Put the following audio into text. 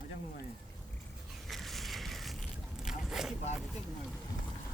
จังหน่วย 10 บาทจักหน่วย